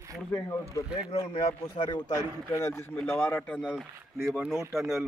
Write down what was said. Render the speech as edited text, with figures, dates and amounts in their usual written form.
पुर्जे हैं और बैकग्राउंड में आपको सारे वो तारीखी टनल जिसमें लवारा टनल, लेवानो टनल,